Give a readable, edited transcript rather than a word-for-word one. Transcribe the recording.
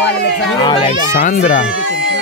Alexandra.